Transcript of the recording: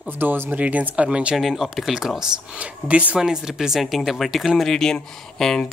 Of those meridians are mentioned in optical cross. This one is representing the vertical meridian and